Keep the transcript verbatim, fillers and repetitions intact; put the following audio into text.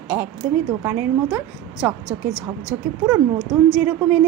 একদমই দোকানের মতন চকচকে ঝকঝকে, পুরো নতুন যেরকম এনে।